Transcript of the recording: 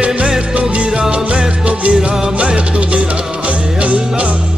मैं तो गिरा, मैं तो गिरा, मैं तो गिरा, हाय अल्लाह।